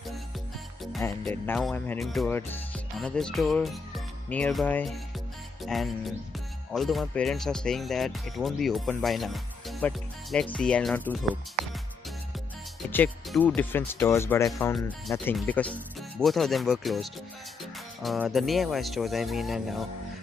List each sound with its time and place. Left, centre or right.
0.9 s speech: centre
12.9 s speech: centre